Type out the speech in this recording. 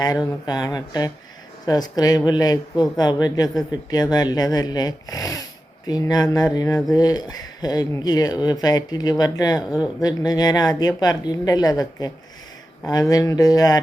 എല്ലാവരും ഒന്ന് കാണട്ടെ. സബ്സ്ക്രൈബ്, ലൈക്കും കമൻറ്റൊക്കെ കിട്ടിയാൽ നല്ലതല്ലേ. പിന്നെ എന്നറിയണത് എനിക്ക് ഫാറ്റി ലിവറിന്റെ ഇതുണ്ട്, ഞാൻ ആദ്യം പറഞ്ഞിട്ടുണ്ടല്ലോ അതൊക്കെ. അതുണ്ട്.